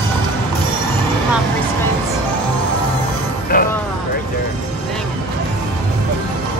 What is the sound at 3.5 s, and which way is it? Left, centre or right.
Music, left.